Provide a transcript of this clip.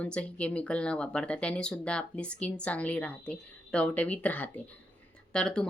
कोणचंही chemical न वापरता, त्यानेसुद्धा आपली स्किन चांगली राहते, टवटवीत राहते. तर तुम्हाला.